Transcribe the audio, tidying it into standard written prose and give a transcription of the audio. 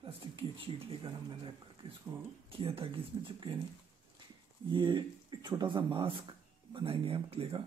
Plastic की एक sheet लेकर हमने रैप करके इसको किया ताकि इसमें चिपके नहीं। ये एक छोटा सा मास्क बनाएंगे हम क्ले का।